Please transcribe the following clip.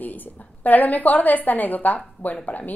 Pero lo mejor de esta anécdota, bueno, para mí,